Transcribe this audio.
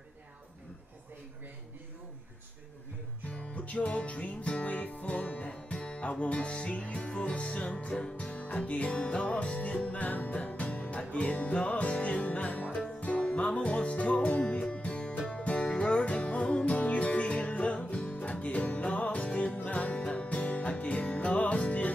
Out and because they rented. Put your dreams away for now. I won't see you for some time. I get lost in my mind. I get lost in my mind. Mama once told me, you're early home when you feel love. I get lost in my mind. I get lost in.